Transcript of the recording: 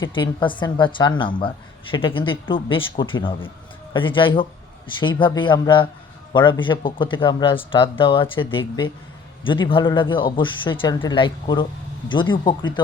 10% বা 4 নাম্বার, সেটা কিন্তু একটু বেশ কঠিন হবে। কাজে যাই হোক, সেইভাবেই আমরা পড়ার বিষয়ের পক্ষ থেকে আমরা স্টার দেওয়া আছে, দেখবে। যদি ভালো লাগে অবশ্যই চ্যানেলটি লাইক করো, যদি উপকৃত।